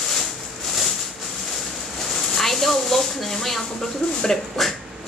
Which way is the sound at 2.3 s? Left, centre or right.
Centre.